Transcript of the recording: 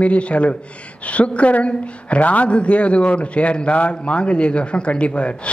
மீறி செலவு. சுக்கிரன் ராகு கேதுவோடு சேர்ந்தால் மாங்கல்ய தோஷம் கண்டிப்பாக.